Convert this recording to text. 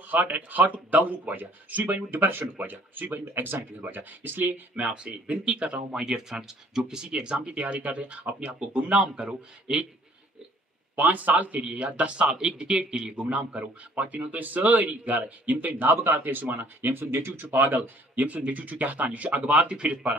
हार्टुक दवहुक वजह, सुई बनिव डिप्रेशनुक वजह, सुई बनिव एंग्जाइटी हुंद वजह। इसलिए मैं आपसे विनती कर रहा हूँ my dear friends, जो किसी की एग्जाम की तैयारी कर रहे हैं, अपने आप को गुमनाम करो एक 5 साल के लिए या 10 साल, एक डिकेड के लिए गुमनाम करो। पत यिनو तुम सारी घर यम तुम नाबकार तह ٲसिव वनान, यम सुंद नेचू छु पागल, यम सुंद नेचू छु क्या तान, यह अखबार तह फिरत पढ़ान।